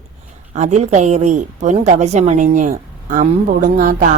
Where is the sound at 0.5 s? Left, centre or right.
Right.